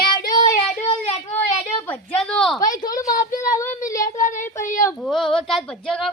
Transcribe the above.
હેડો હેડો લેટવો હેડો ભજીયા નો. ભાઈ, થોડું માપી લાગો, મેં લેટવા નહીં ભાઈ એમ. હો હો, કાલ ભજીયા.